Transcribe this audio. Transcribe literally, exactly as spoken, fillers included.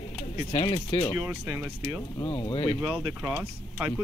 It's stainless steel. Pure stainless steel. No way. We weld across. I put.